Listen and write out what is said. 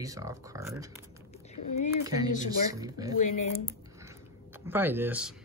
Off card. Can't even sleep it. Winning. Probably this.